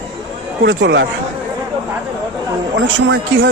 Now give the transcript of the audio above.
করে তোলার। তো অনেক সময় কি হয়।